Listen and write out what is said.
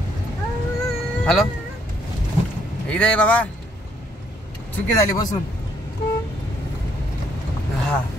Hello, इथे बाबा, चुकी झाली बसून. हा.